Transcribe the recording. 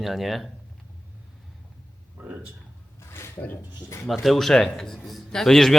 Nie? Mateuszek, Tak? Będziesz miał.